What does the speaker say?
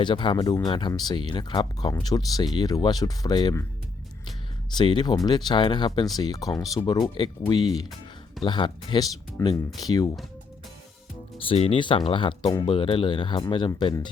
จะพามาดูงานทำสีนะครับของชุดสีหรือว่าชุดเฟรม สีที่ผมเลือกใช้นะครับเป็นสีของ Subaru XV รหัส H1Q สีนี้สั่งรหัสตรงเบอร์ได้เลยนะครับ ไม่จำเป็น